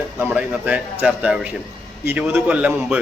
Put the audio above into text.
നമ്മുടെ ഇന്നത്തെ ചർച്ചാ വിഷയം. 20 കൊല്ലം മുമ്പ്.